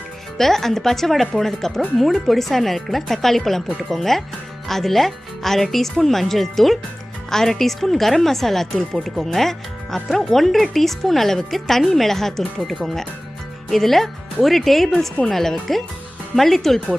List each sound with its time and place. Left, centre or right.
0.4 s speech: centre